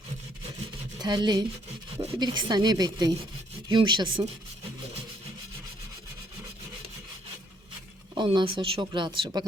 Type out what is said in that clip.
Telleyin. Böyle 1-2 saniye bekleyin. Yumuşasın. Ondan sonra çok rahat. Bakın.